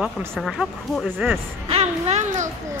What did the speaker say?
Welcome Center. How cool is this? I love.